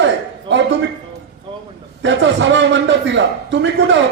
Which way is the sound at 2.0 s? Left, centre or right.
Right.